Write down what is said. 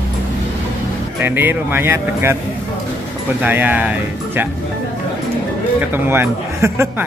Tendi rumahnya dekat kebun saya, jak ketemuan.